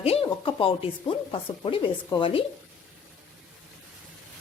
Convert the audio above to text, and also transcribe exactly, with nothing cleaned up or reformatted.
ఒక్క పావు tea spoon పసుపు పొడి వేసుకోవాలి.